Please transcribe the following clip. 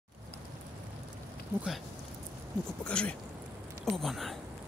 Ну-ка, ну-ка покажи. Оба-на.